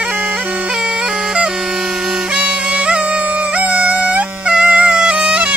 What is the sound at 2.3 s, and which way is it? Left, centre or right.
Music, right.